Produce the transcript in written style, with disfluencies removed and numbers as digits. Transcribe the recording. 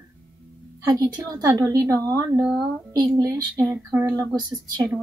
ဟဲက့ၤထံၣ်လိာ်သးဒီးလံနီၤ လၢ English and Karen Languages Channel.